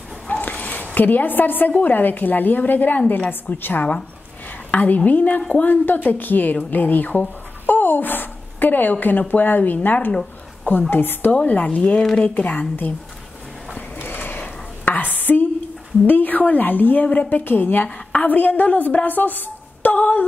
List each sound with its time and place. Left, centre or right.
0.3 s dog: left
1.8 s a woman's voice: left
11.4 s speech: left
12.4 s a woman's voice: left
14.0 s a sound: left
16.1 s a woman's voice: left
17.4 s a woman's voice: left